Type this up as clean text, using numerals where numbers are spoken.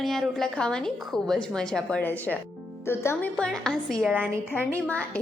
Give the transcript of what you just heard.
રોટલા ખાવાની ખૂબ જ મજા પડે છે. તો તમે પણ આ શિયાળાની ઠંડીમાં.